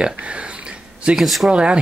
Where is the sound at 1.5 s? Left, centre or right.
Right.